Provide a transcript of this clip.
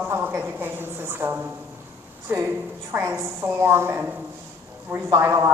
Public education system to transform and revitalize.